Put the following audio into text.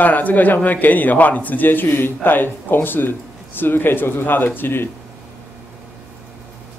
当然，这个项分给你的话，你直接去带公式，是不是可以求出它的几率？